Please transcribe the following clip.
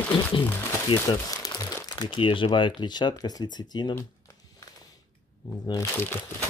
Какие-то такие живая клетчатка с лецитином. Не знаю, что это.